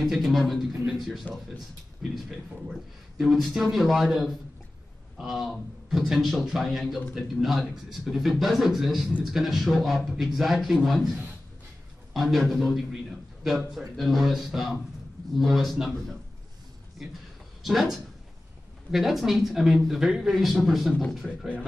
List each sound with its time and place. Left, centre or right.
0.0 s speech: centre
1.3 s speech: centre
2.1 s speech: centre
17.6 s speech: centre